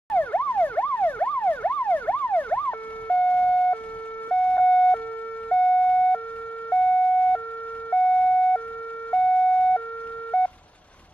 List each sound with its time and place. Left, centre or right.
0.1 s emergency vehicle: left
4.3 s siren: left
10.3 s telephone dialing: left